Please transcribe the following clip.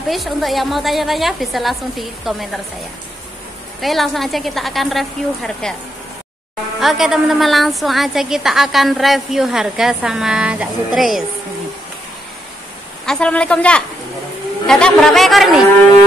Untuk yang mau tanya-tanya bisa langsung di komentar saya. Oke, langsung aja kita akan review harga. Oke teman-teman, langsung aja kita akan review harga sama Cak Sutris. Assalamualaikum Cak. Datang berapa ekor ini?